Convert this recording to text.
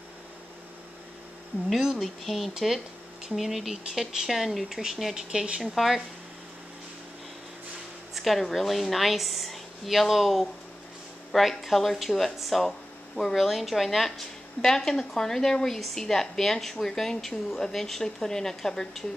Newly painted community kitchen nutrition education part. It's got a really nice yellow bright color to it, so we're really enjoying that. Back in the corner there where you see that bench, we're going to eventually put in a cupboard to